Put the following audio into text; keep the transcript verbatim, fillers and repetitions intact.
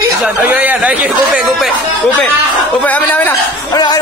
Ayan, ayan, ayan, ay, kupe, kupe, kupe, kupe, amin na, amin na. Amin na.